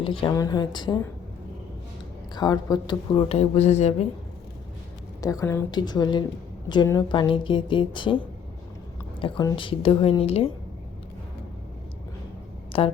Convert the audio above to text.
কেমন হয়েছে খাওয়ার পর তো পুরোটাই বোঝা যাবে। তো এখন আমি একটু ঝোলের জন্য পানি দিয়ে দিয়েছি। এখন সিদ্ধ হয়ে নিলে। তার।